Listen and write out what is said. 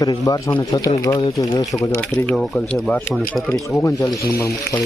1236 ભાવ છે. જોઈ શકો છો, ત્રીજો વકલ છે, 1236, 39 નંબર મગફળી.